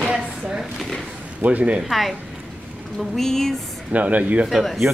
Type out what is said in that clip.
Yes, sir. What is your name? Hi, Louise. No, no, you have to